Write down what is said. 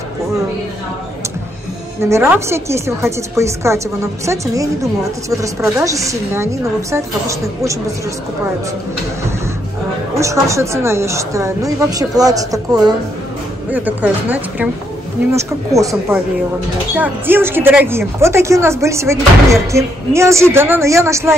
номера всякие, если вы хотите поискать его на веб-сайте. Но я не думаю, вот эти вот распродажи сильные, они на веб-сайтах обычно очень быстро раскупаются. Очень хорошая цена, я считаю. Ну и вообще платье такое, эдакое, знаете, прям немножко косом повеяло меня. Так, девушки дорогие, вот такие у нас были сегодня примерки. Неожиданно, но я нашла.